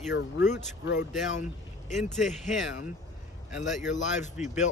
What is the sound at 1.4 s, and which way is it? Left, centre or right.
Speech, left.